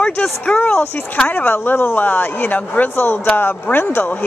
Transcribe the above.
Gorgeous girl. She's kind of a little, you know, grizzled brindle.